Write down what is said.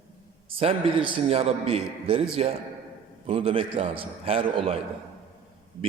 Sen bilirsin ya Rabbi deriz ya, bunu demek lazım her olayda.